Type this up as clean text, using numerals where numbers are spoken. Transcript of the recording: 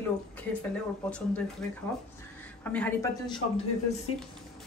লোক খেয়ে ফেলে, ওর পছন্দ এভাবে খাওয়া। আমি হাঁড়ি পাতিল সব ধুয়ে ফেলছি।